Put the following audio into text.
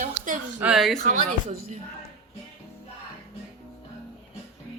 확대해 주세요. 아, 알겠습니다. 가만히 있어주세요.